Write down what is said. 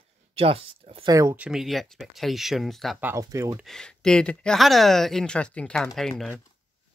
Just failed to meet the expectations that Battlefield did. It had an interesting campaign though.